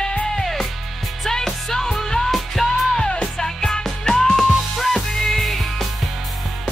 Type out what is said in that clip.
Take so long 'cause I got no gravity.